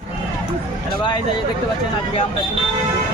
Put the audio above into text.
Hello ভাই, এই দেখতে পাচ্ছেন আজকে আমরা।